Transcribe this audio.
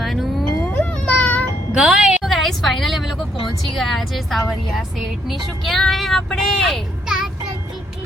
ગયે. Guys, finally અમે લોકો પહોંચી ગયા છે સાવરિયા શેઠ. નિશુ, ક્યાં આયા આપણે?